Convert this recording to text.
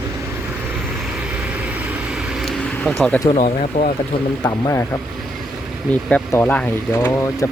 ต้องถอดกระชนออกนะครับ เพราะว่ากระชนมันต่ำมากครับ มีแป๊บต่อล่างอีกเดี๋ยวจะ